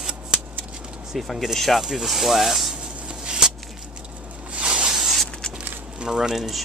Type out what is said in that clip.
See if I can get a shot through this glass. I'm gonna run in and